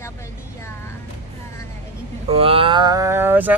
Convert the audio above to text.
Hi. Wow! So,